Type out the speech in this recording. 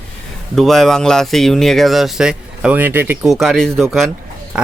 Dubai Bangla আছে, ইউনিগ্যাস আছে এবং এটা একটি কোকারিজ দোকান।